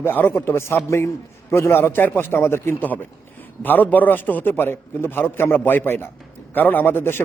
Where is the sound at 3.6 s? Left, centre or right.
Left.